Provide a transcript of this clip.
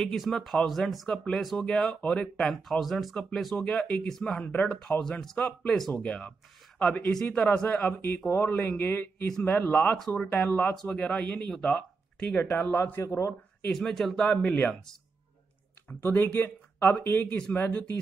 एक इसमें थाउजेंड्स का प्लेस हो गया और एक 10,000 का प्लेस हो गया, एक इसमें 100,000 का प्लेस हो गया। अब इसी तरह से अब एक और लेंगे, इसमें लाख और 10 लाख वगैरह ये नहीं होता, ठीक है, 10 लाख या करोड़, इसमें चलता है मिलियंस। तो देखिए अब एक इसमें जो